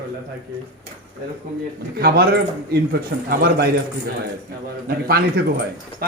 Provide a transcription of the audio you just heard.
থাকে এরকম ইয়ে থেকে। খাবারের ইনফেকশন, খাবার ভাইরাস থেকে হয় আর কি। খাবার নাকি পানি থেকে হয়?